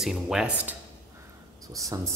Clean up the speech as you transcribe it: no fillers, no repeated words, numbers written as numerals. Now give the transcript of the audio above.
West, so sun.